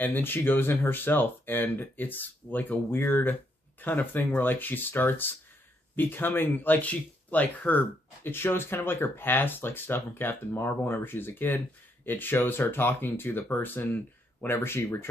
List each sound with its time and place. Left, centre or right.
0.0 s speech: left